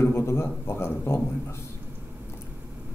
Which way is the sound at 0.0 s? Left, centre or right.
Left.